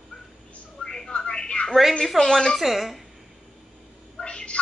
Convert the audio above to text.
Rate me from 1 to 10.